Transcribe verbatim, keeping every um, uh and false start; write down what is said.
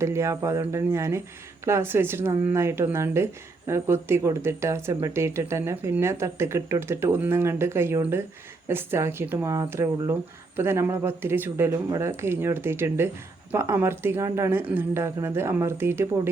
അപ്പോൾ അതുകൊണ്ട് തന്നെ ഞാൻ ഗ്ലാസ് വെച്ചിട്ട് നന്നായിട്ടൊന്നാണ്ട് കൊത്തി കൊടുത്തിട്ട് ആ ചെമ്പട്ടി ഇട്ടിട്ട് തന്നെ പിന്നെ തട്ടിക്ക് ഇട്ട് കൊടുത്തിട്ട് ഒന്നും കണ്ട് കൈ കൊണ്ട് ജസ്റ്റ് ആക്കിയിട്ട് മാത്രമേ ഉള്ളൂ. അപ്പോൾ തന്നെ നമ്മളെ പത്തിരി ചുടലും ഇവിടെ കഴിഞ്ഞ് കൊടുത്തിട്ടുണ്ട്. അപ്പോൾ അമർത്തിക്കാണ്ടാണ് ഉണ്ടാക്കുന്നത്. അമർത്തിയിട്ട് പൊടി.